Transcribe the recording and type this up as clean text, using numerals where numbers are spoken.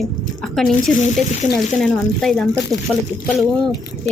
అక్కడి నుంచి రూట్ ఎత్తుక్కుని వెళ్తున్నాను. అంతా ఇదంతా తుప్పలు తుప్పలు.